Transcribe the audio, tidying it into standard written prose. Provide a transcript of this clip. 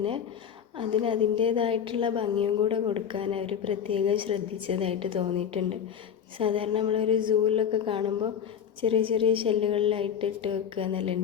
അതിന് അതിന്റേതായിട്ടുള്ള ഭംഗിയും കൂടെ കൊടുക്കാൻ അവർ പ്രത്യേകം ശ്രദ്ധിച്ചതായിട്ട് തോന്നിയിട്ടുണ്ട്. സാധാരണ നമ്മളൊരു സൂവിലൊക്കെ കാണുമ്പോൾ ചെറിയ ചെറിയ ഷെല്ലുകളിലായിട്ട് ഇട്ട് വെക്കുക എന്നല്ലേ.